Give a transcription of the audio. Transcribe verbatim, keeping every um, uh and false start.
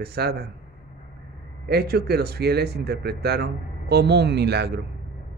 Rezada, hecho que los fieles interpretaron como un milagro.